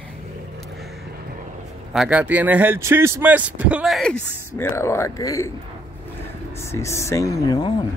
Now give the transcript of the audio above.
Acá tienes el Chismes Place. Míralo aquí. Sí, señor.